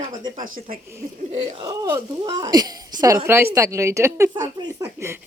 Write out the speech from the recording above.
আমাদের পাশে থাকে। ও ধোয়া। সারপ্রাইজ থাকলো এটা। সারপ্রাইজ থাকলো।